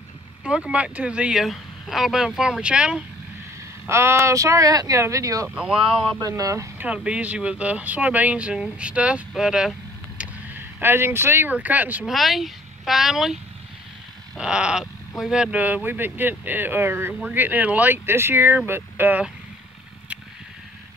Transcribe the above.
Welcome back to the Alabama Farmer Channel. Sorry I hadn't got a video up in a while. I've been kind of busy with soybeans and stuff, but as you can see, we're cutting some hay finally. We're getting in late this year, but